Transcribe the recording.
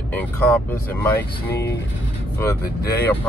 And Compass and Mike Sneed for the day.